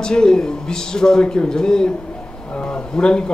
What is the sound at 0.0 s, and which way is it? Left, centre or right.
Speech, centre.